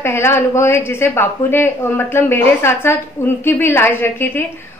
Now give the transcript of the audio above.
पहला अनुभव है जिसे बापू ने मतलब मेरे साथ साथ उनकी भी लाज रखी थी।